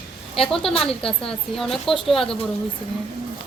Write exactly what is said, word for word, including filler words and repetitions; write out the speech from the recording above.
এখন তো নানির কাছে আছি, অনেক কষ্ট আগে বড় হয়েছি ভাই।